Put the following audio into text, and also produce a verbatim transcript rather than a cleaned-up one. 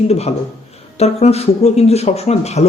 কিন্তু ভালো, তার কারণ শুক্র কিন্তু সবসময় ভালো।